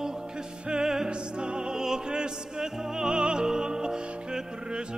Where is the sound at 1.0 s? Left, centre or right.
Right.